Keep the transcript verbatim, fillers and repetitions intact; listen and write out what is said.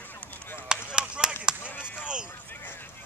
Y'all dragging, man. Let's go.